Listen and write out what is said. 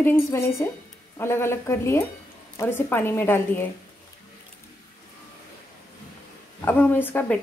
Rings मैंने इसे अलग अलग कर लिए और इसे पानी में डाल दिए। अब हम इसका